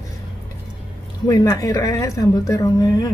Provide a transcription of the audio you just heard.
Enak rek sambal terongnya.